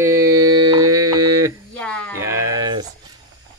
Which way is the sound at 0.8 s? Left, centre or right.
Right.